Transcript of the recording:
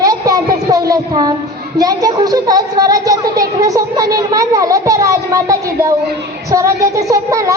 त्यांचंच पहिलं स्थान. ज्यांच्या खुशीतच स्वराज्याचं देखणं स्वप्न निर्माण झालं, त्या राजमाता जिजाऊ. स्वराज्याच्या स्वप्नाला.